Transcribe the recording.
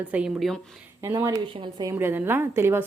செய்ய முடியும், எந்த மாதிரி விஷயங்கள் செய்ய முடியாதுன்னெலாம் தெளிவாக.